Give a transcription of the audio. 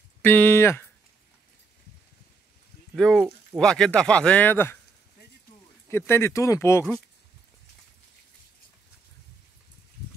Pinha. Viu o vaqueiro da fazenda. Que tem de tudo um pouco.